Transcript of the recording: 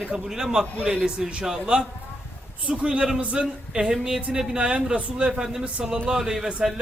Kabulüyle makbul eylesin inşallah. Su kuyularımızın ehemmiyetine binaen Resulullah Efendimiz sallallahu aleyhi ve sellem.